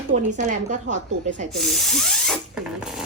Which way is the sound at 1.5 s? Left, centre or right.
Centre.